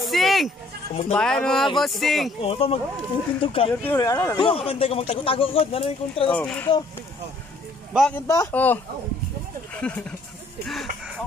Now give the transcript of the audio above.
Sing! Bayan mga bossing. Oh, pa magtintog ka. Ano? Bantay ko magtago-tago ko. Nana yung kontra dito. Bakit ba? Oh.